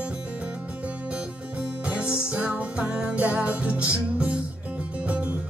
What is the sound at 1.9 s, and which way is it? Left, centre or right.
Music, centre.